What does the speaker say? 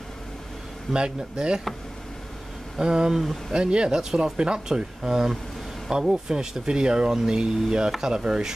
Magnet there. And yeah, that's what I've been up to. I will finish the video on the cutter very